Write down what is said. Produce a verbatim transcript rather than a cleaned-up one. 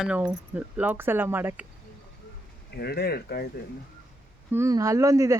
ನಾನು ಲಾಕ್ಸ್ ಎಲ್ಲ ಮಾಡೋಕ್ಕೆ. ಎರಡೇ ಎರಡು ಕಾಯ್ದೆ. ಹ್ಞೂ, ಅಲ್ಲೊಂದಿದೆ.